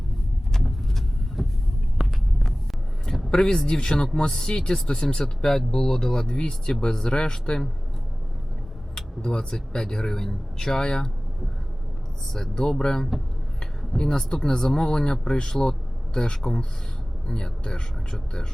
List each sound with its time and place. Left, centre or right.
1.4 s vehicle: centre
3.3 s a man's voice: centre
5.2 s a man's voice: centre
9.0 s a man's voice: left
12.3 s speech: centre
12.6 s a man's voice: left
13.6 s a sound: left
14.3 s a man's voice: left